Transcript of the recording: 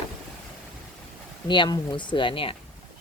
เนียมหูเสือเนี่ย